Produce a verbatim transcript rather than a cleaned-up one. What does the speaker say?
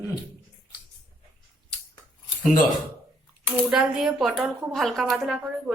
সুন্দর। মুগ ডাল দিয়ে পটল খুব হালকা পাতলা করে।